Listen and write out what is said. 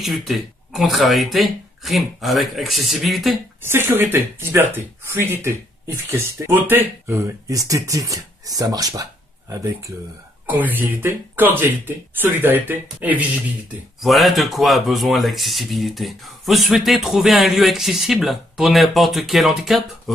Difficulté, contrariété, rime avec accessibilité, sécurité, liberté, fluidité, efficacité, beauté, esthétique, ça marche pas. Avec convivialité, cordialité, solidarité et visibilité. Voilà de quoi a besoin l'accessibilité. Vous souhaitez trouver un lieu accessible pour n'importe quel handicap?